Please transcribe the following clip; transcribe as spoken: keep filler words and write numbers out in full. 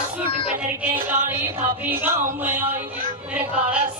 Suit पहन के काली भाभी गांव में आई, मेरे काला।